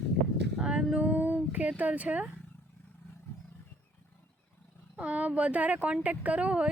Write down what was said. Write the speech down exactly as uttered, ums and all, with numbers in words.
આ એમનું ખેતર છે. વધારે કોન્ટેક્ટ કરવો હોય.